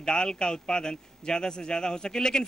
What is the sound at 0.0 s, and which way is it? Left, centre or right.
A man's voice, left.